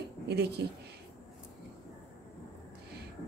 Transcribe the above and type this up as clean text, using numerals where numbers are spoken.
ये देखिए।